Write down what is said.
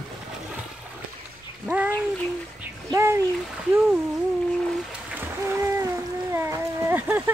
Baby, baby, you.